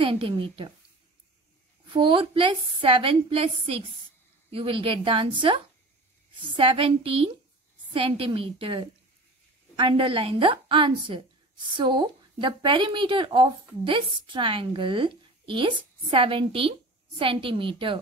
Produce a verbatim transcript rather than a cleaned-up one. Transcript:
Centimeter. four plus seven plus six, you will get the answer seventeen centimeter. Underline the answer. So the perimeter of this triangle is seventeen centimeter.